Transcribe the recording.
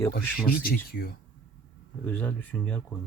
Aşırı Yapışması için. Çekiyor. Özel bir sünger koymuş.